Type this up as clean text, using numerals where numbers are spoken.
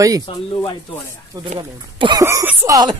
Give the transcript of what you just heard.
भाई। सल्लू भाई तोड़ेगा। उधर का ले। साले।